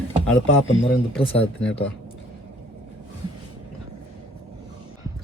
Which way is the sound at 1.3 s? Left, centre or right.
Centre.